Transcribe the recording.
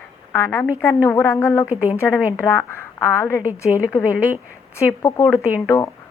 అనామిక నువ్వు రంగంలోకి దించడం ఏంట్రా? ఆల్రెడీ జైలుకు వెళ్ళి చిప్పుకూడు తింటూ.